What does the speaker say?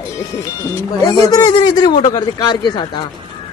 इधर इधर इधर ही फोटो कर दे कार के साथ। हाँ।